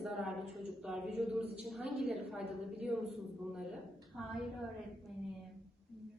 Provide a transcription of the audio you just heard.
Zararlı çocuklar? Vücudumuz için hangileri faydalı biliyor musunuz bunları? Hayır öğretmenim.